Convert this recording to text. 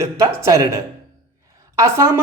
വെളുത്ത ചരട്. അസാമാന്യ.